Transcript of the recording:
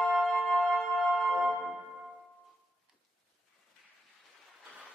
(no speech)